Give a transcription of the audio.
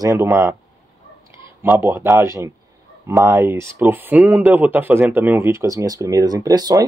Uma abordagem mais profunda. Vou estar fazendo também um vídeo com as minhas primeiras impressões.